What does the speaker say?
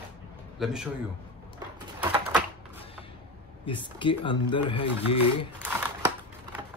Let me show you. इसके अंदर है ये।